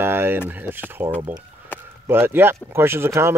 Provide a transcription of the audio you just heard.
And it's just horrible. But yeah, questions or comments.